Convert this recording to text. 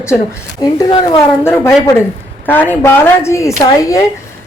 వచ్చెను. ఇంటిలోని వారందరూ భయపడింది. కానీ బాలాజీ ఈ సాయియే.